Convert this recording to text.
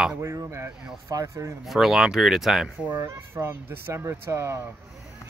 In the weight room at 5:30 in the morning for a long period of time. From December to